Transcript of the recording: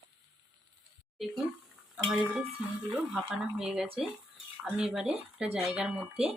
দেখুন, আমার এবারে শিমগুলো ভাপানো হয়ে গেছে। আমি এবারে একটা জায়গার মধ্যে।